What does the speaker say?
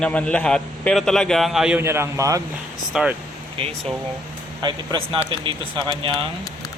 Naman lahat, pero talagang ayaw niya lang mag-start. Okay, so kahit i-press natin dito sa kanyang